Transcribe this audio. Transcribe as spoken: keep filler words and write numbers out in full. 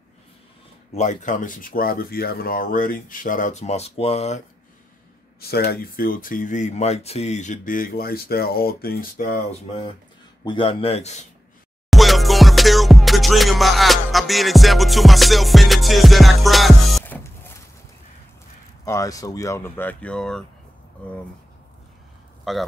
Like, comment, subscribe if you haven't already. Shout out to my squad. Say How You Feel T V, Mike T's, your dig lifestyle, all things styles, man. We got next. twelve going apparel, the dream in my eye. I be an example to myself in the tears that I cry. All right, so we out in the backyard. Um, I got